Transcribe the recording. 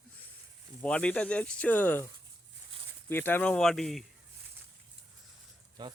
বডিটা দেখছো, পেটানো বডি।